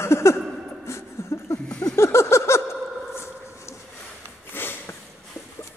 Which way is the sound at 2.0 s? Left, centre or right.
Left.